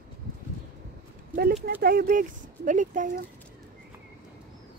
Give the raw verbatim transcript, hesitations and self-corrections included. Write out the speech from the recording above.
Balik na tayo, Biggs. Balik tayo.